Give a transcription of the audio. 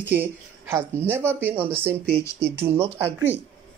Wike has never been on the same page. They do not agree.